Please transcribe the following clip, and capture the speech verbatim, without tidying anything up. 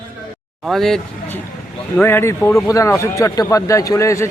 আমাদের নৈহাটির পৌরপ্রধান অশোক চট্টোপাধ্যায় চলে এসেছে।